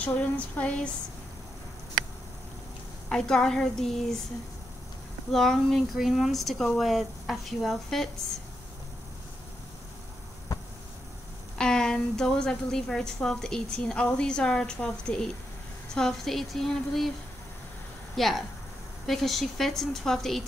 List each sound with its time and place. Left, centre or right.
0.0 s a woman's voice: centre
3.1 s a woman's voice: centre
5.3 s speech: centre
11.5 s a woman's voice: centre
18.1 s speech: centre